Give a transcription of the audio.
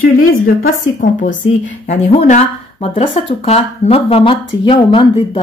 Utilise le passé composé. يعني هنا مدرستك نظمت يوما ضد.